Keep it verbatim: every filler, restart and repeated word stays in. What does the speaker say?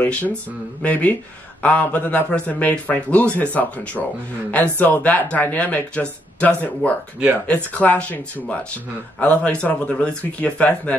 Mm-hmm. Maybe. Um, but then that person made Frank lose his self-control. Mm-hmm. And so that dynamic just doesn't work. Yeah. It's clashing too much. Mm-hmm. I love how you start off with a really squeaky effect and then